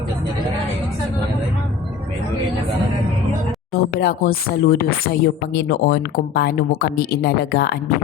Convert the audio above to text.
Sobra akong saludo sa iyo, Panginoon, kung paano mo kami inalagaan.